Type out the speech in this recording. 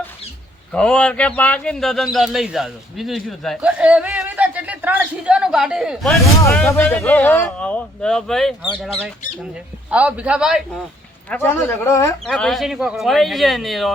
ઘઉં કે પાકીને તો તમે તાર લઈ જાજો, બીજું શું થાય? એવી એવી તો કેટલી ત્રણ સીઝનો કાઢી. પણ ઝઘડો હે? આવો દલાભાઈ. આવો દલાભાઈ, કેમ છે? આવો ભીખાભાઈ. શાનો ઝઘડો હે? આ પૈસાની કોક પૈસે નહીં.